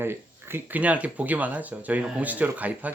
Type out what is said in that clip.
그냥 이렇게 보기만 하죠. 저희는 공식적으로 가입하기.